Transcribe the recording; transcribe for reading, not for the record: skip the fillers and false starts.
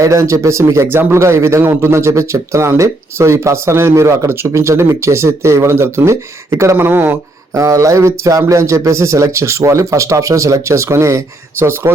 అని చెప్పేసి మీకు ఎగ్జాంపుల్గా ఈ విధంగా ఉంటుందని చెప్పేసి చెప్తున్నాను అండి. సో ఈ ప్రాసెస్ అనేది మీరు అక్కడ చూపించండి, మీకు చేసి అయితే ఇవ్వడం జరుగుతుంది. ఇక్కడ మనము live with family అని చెప్పేసి సెలెక్ట్ చేసుకోవాలి. First option select చేసుకొని సో స్క్రోల్.